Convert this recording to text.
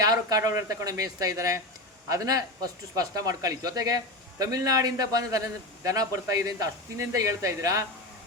ಯಾರು ಕಾಡೊಳಗಡೆ ತಗೊಂಡು ಮೇಯಿಸ್ತಾ ಇದ್ದಾರೆ? ಅದನ್ನು ಫಸ್ಟು ಸ್ಪಷ್ಟ ಮಾಡ್ಕೊಳ್ಳಿ. ಜೊತೆಗೆ ತಮಿಳ್ನಾಡಿಂದ ಬಂದ ದನ ಬರ್ತಾ ಇದೆ ಅಂತ ಅಷ್ಟು ದಿನದಿಂದ ಹೇಳ್ತಾ ಇದ್ದೀರಾ.